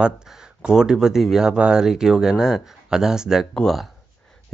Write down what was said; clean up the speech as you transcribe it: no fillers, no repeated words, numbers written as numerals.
තවත් කෝටිපති ව්‍යාපාරිකයෝ ගැන අදහස් දැක්වුවා.